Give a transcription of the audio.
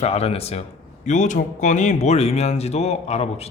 알아냈어요. 이 조건이 뭘 의미하는지도 알아봅시다.